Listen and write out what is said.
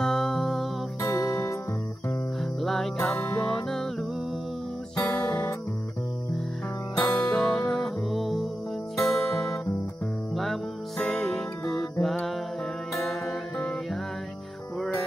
Love you like I'm gonna lose you. I'm gonna hold you. I'm saying goodbye.